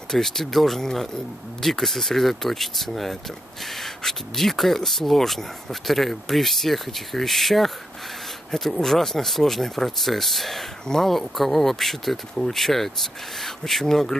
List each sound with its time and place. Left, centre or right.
0.1 s speech: centre